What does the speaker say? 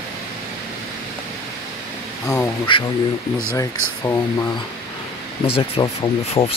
I'll show you mosaics from mosaic floor from the 4th